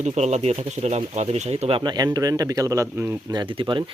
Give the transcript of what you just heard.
উপর আল্লাহ দিয়ে থাকে সেটা আলাদা বিষয়। তবে আপনার অ্যান্ড্রয়েনটা বিকালবেলা দিতে পারেন।